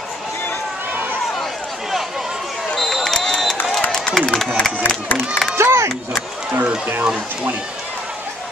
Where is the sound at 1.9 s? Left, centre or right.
Centre.